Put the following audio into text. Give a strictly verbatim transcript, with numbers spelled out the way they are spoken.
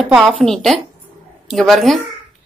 இப்போ ஆஃப் பண்ணிட்டேன். இங்கே பாருங்க.